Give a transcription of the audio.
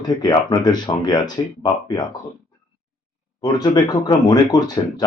থেকে আপনাদের সঙ্গে আছে বাপ্পি আখন্দ। পর্যবেক্ষকরা মনে করছেন,